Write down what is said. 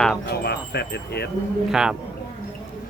ครับ เอาวัก ZSS ครับ